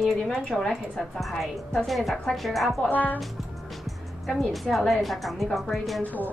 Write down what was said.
要點樣做呢？其實就係首先你就 click 咗個 artboard 啦，咁然之後咧你就撳呢個 gradient tool。